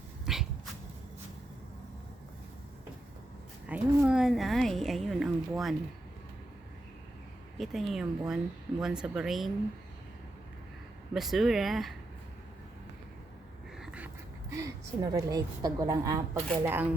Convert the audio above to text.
Ayun, ay, ayun ang buwan. Kita niyo yung buwan. Buwan sa Bahrain. Basura. Sinurelate pag wala ang.